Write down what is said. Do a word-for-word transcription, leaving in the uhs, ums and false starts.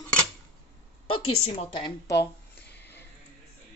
Pochissimo tempo.